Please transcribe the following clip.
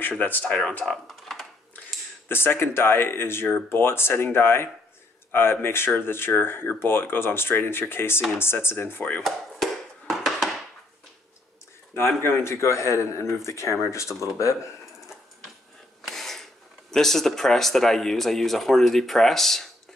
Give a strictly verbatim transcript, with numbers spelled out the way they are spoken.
Sure that's tighter on top. The second die is your bullet setting die. Uh, make sure that your, your bullet goes on straight into your casing and sets it in for you. Now I'm going to go ahead and, and move the camera just a little bit. This is the press that I use. I use a Hornady press.